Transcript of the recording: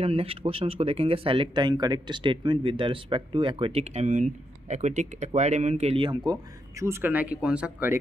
हम next question को देखेंगे, select the incorrect statement with the respect to aquatic acquired immune के लिए हमको चूज करना है कि कौन सा करेक्ट।